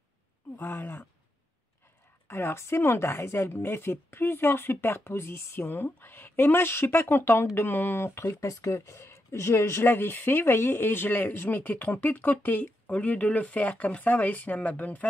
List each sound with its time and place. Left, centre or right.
0.6 s speech: left
2.2 s speech: left
8.3 s speech: left
9.8 s speech: left